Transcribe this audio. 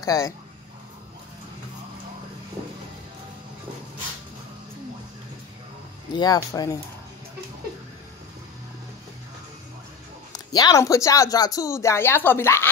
Okay. Y'all funny. Y'all don't put y'all draw tools down. Y'all supposed to be like,